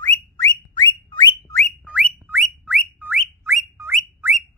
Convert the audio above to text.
(no speech)